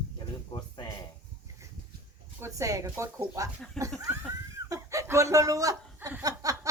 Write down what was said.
อย่าลืมกดแชร์ กดแสกับกดขุอะ กดรัวๆ